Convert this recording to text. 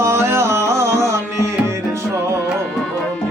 সনে।